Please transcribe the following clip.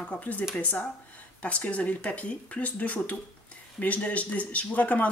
Encore plus d'épaisseur parce que vous avez le papier plus deux photos. Mais je vous recommande.